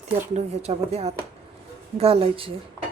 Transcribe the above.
ती आपलं ह्याच्यामध्ये आत घालायची.